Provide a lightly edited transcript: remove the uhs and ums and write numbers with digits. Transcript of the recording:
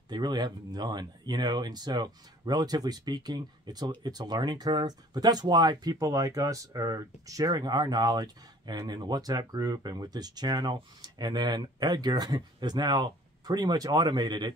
They really have none, you know. And so relatively speaking, it's a learning curve. But that's why people like us are sharing our knowledge, and in the WhatsApp group and with this channel. And then Edgar has now pretty much automated it.